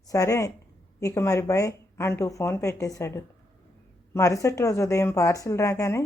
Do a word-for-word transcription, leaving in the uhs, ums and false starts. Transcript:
సరే ఇక మరి బై అంటూ ఫోన్ పెట్టేశాడు. మరుసటి రోజు ఉదయం పార్సిల్ రాగానే.